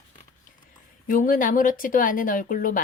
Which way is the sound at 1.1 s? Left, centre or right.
Left.